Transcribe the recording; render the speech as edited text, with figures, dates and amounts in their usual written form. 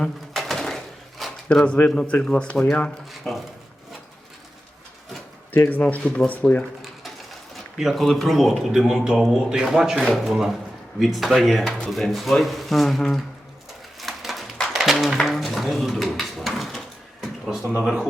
Якраз видно цих два слоя. Так. Ти як знав, що тут два слоя? Я коли проводку демонтовував, то я бачу, як вона відстає один слой, знизу другий слой. Просто наверху.